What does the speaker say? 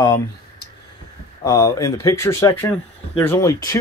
In the picture section, there's only 2